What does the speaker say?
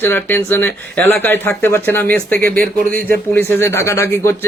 না, টেনশনে এলাকায় থাকতে পারছে না, মেস থেকে বের করে দিয়েছে, পুলিশ এসে ডাকাডাকি করছে।